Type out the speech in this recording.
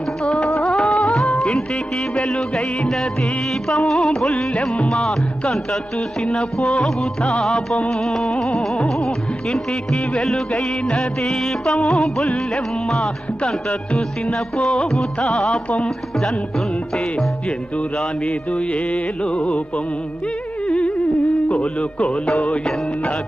ఓ ఇంటికి వెలుగైన దీపం బుల్లెమ్మ, కంట చూసిన పోవు తాపం. ఇంటికి వెలుగైన దీపం బుల్లెమ్మ, కంట చూసిన పోవు తాపం. జంటుంటే ఎందురానిదు ఏ లోపం. కోలు కోలో ఎన్న.